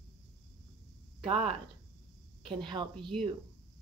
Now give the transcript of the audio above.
God can help you.